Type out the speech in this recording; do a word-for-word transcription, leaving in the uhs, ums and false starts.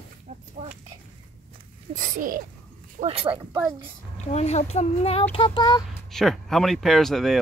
Let's look. Let's see. Looks like bugs. Do you want to help them now, Papa? Sure. How many pairs are they?